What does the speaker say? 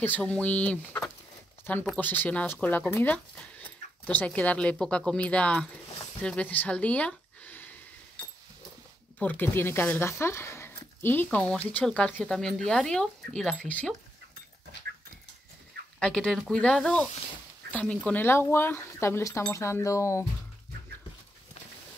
Que están un poco obsesionados con la comida. Entonces hay que darle poca comida 3 veces al día porque tiene que adelgazar. Y como hemos dicho, el calcio también diario y la fisio. Hay que tener cuidado también con el agua. También le estamos dando